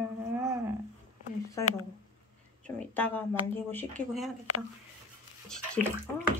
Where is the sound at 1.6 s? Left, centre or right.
Centre.